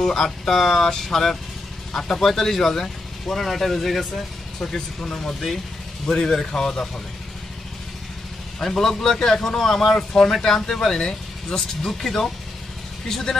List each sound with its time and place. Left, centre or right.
0.0 s speech: centre
4.7 s speech: left
5.2 s speech: centre
6.0 s speech: centre
8.5 s speech: centre